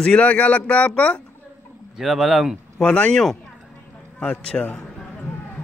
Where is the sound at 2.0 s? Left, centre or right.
Centre.